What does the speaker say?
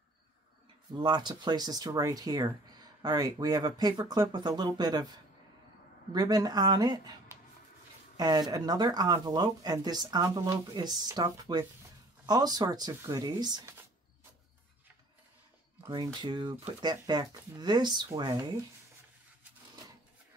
Lots of places to write here. All right, we have a paper clip with a little bit of ribbon on it and another envelope, and this envelope is stuffed with all sorts of goodies. I'm going to put that back this way.